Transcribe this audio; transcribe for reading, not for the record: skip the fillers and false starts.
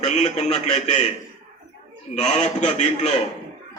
పిల్లలకు ఉన్నట్లయితే దాదాపుగా దీంట్లో.